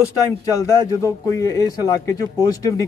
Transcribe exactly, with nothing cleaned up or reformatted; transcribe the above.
اس ٹائم چلدا جدوں کوئی اس علاقے چوں پازیٹو۔